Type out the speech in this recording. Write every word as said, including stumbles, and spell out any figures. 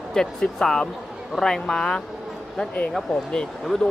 เจ็ดสิบสาม แรงม้า นั่นเองครับผมนี่เดี๋ยวไปดู